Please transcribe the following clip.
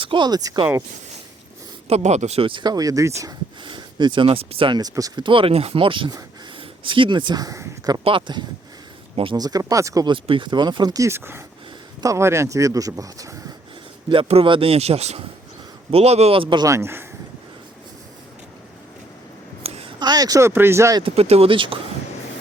Сколи цікаво. Та багато всього цікавого є. Дивіться. Дивіться, у нас спеціальний список відтворення, Моршин, Східниця, Карпати. Можна в Закарпатську область поїхати, в Івано-Франківську. Та варіантів є дуже багато для проведення часу. Було би у вас бажання. А якщо ви приїжджаєте пити водичку,